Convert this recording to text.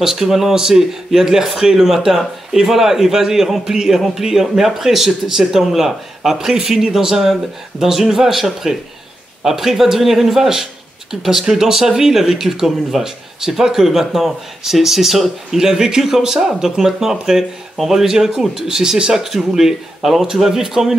Parce que maintenant, il y a de l'air frais le matin. Et voilà, et vas-y, remplit et remplit. Mais après, cet homme-là, après, il finit dans une vache après. Après, il va devenir une vache. Parce que dans sa vie, il a vécu comme une vache. C'est pas que maintenant, il a vécu comme ça. Donc maintenant, après, on va lui dire, écoute, si c'est ça que tu voulais, alors tu vas vivre comme une